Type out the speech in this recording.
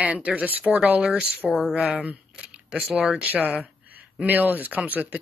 And there's this $4 for this large meal. It comes with